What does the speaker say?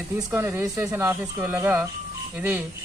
తీసుకొని రిజిస్ట్రేషన్ ఆఫీస్కి వెళ్ళగా ఇది